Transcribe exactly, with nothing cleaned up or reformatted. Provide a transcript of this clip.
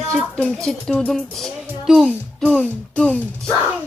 치뚱 치뚜둠 둠 둠 둠.